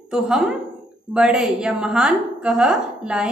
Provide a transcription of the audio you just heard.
तो हम बड़े या महान कहलाएंगे।